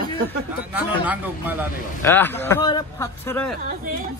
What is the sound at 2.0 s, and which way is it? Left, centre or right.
A man's voice, centre.